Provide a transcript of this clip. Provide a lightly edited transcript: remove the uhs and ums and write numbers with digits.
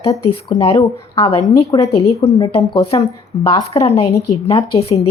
తీసుకున్నారు. అవన్నీ కూడా తెలియకుండా ఉండటం కోసం భాస్కర్ అన్నయ్యని కిడ్నాప్ చేసింది.